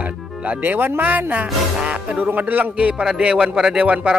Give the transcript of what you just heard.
Lah dewan mana? Lah kedurung ngedeleng ki para dewan, para dewan, para.